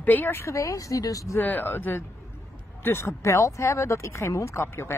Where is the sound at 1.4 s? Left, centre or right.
Left.